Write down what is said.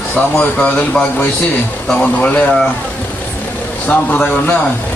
ಸಾಮೂಹಿಕ ವಿವಾಹದಲ್ಲಿ ಭಾಗವಹಿಸಿ ತಾವೊಂದು ಒಳ್ಳೆಯ ಸಂಪ್ರದಾಯವನ್ನು.